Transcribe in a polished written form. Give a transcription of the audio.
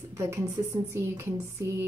The consistency you can see.